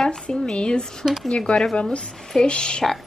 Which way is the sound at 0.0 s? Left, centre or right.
Centre.